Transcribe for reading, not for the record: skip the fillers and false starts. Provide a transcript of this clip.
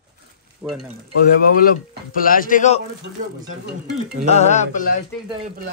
वो ना। ओ बाबू, प्लास्टिक हो। हाँ, प्लास्टिक।